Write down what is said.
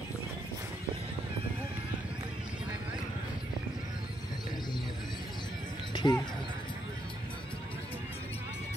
ठीक।